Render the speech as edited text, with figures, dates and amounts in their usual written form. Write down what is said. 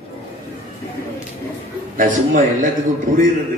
நான் சும்மா எல்லாத்துக்கும் புரியுறது.